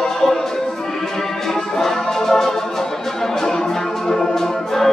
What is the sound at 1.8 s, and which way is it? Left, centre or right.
Music, centre.